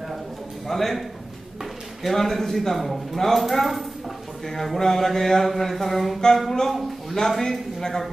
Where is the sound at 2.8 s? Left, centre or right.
Centre.